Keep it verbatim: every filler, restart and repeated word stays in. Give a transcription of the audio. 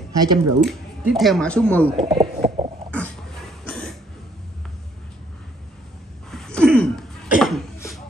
Hai trăm rưỡi. Tiếp theo mã số mười.